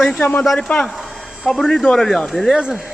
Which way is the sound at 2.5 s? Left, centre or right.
Centre.